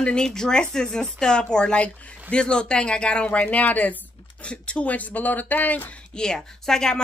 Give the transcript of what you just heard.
Underneath dresses and stuff, or like this little thing I got on right now that's 2 inches below the thing. Yeah, so I got my